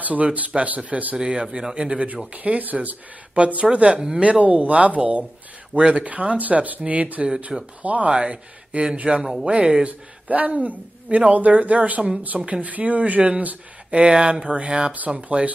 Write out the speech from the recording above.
Absolute specificity of individual cases, but sort of that middle level where the concepts need to apply in general ways, then there are some confusions and perhaps some places.